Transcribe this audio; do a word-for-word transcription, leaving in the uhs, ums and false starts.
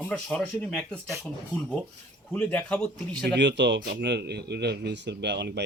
আমরা সরাসরি ম্যাট্রেসটা এখন খুলবো, খুলে দেখাবো তিরিশ হাজার। ভিডিও তো আপনার এটা রিলসের অনেক।